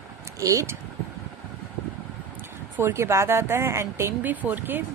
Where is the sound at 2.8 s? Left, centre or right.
Right.